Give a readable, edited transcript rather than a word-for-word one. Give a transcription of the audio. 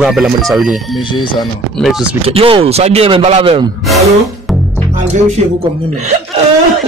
Apèl la mande sa l gen. Men jere sa non. Men eksplike. Yo, sa gen menn, pale avè m. Alo? Al verifye pou kò m mwen menm.